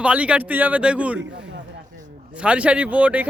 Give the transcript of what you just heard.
বালি কাটতে যাবে দেখুন, সারি সারি বোট।